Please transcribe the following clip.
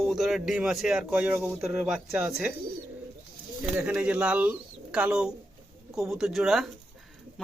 কবুতরের ডিম আছে আর কয় জোড়া কবুতরের বাচ্চা আছে। এই দেখেন, এই যে লাল কালো কবুতর জোড়া।